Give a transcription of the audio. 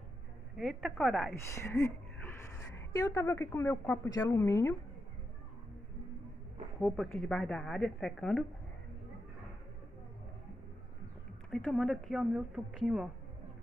Eita coragem! E eu tava aqui com meu copo de alumínio, roupa aqui debaixo da área, secando. E tomando aqui, ó, meu suquinho, ó.